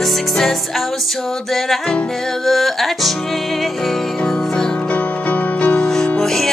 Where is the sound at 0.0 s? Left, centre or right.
Centre.